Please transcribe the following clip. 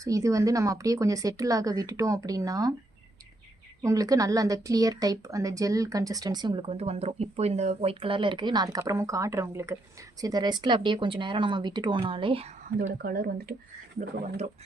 So இது வந்து நம்ம அப்படியே கொஞ்சம் செட்டில் ஆக விட்டுட்டோம் அப்படின்னா உங்களுக்கு நல்ல அந்த கிளியர் டைப் அந்த ஜெல் கன்சிஸ்டன்சி உங்களுக்கு வந்து வந்துடும். இப்போ இந்த ஒயிட் கலரில் இருக்குது, நான் அதுக்கப்புறமும் காட்டுறேன் உங்களுக்கு. ஸோ இதை ரெஸ்ட்டில் அப்படியே கொஞ்சம் நேரம் நம்ம விட்டுட்டோம்னாலே அதோட கலர் வந்துட்டு உங்களுக்கு வந்துடும்.